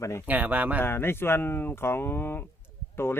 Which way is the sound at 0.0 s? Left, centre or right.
Left.